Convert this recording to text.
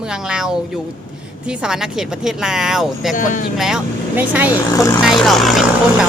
มืองเราอยู่ที่สะหวันนะเขตประเทศลาว แต่คนจริงแล้วไม่ใช่คนไทยหรอกเป็นคนแบบ